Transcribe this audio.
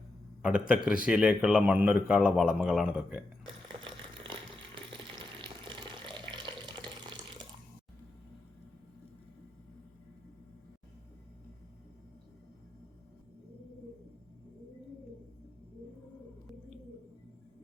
അടുത്ത കൃഷിയിലേക്കുള്ള മണ്ണൊരുക്കാനുള്ള വളമകളാണിതൊക്കെ.